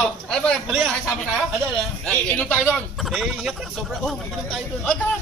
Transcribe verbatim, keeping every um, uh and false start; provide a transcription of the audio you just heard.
Ano ba? Punta tayo, sama tayo? Ano, ano? I- Inom tayo doon. Eh, ingat ka. Sobra. Oh, inom tayo doon. Oh, tara.